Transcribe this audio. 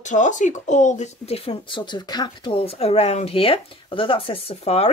Tour. So you've got all the different sort of capitals around here, although that says Safari.